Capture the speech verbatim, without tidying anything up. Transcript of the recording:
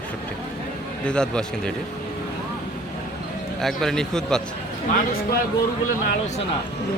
একষট্টি, দুই দাঁত বয়স কিন্তু এটি, একবারে নিখুঁত বাচ্চা। মানুষ কয় গরু বলে নাড়ছে না।